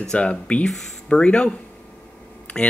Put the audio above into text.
It's a beef burrito. And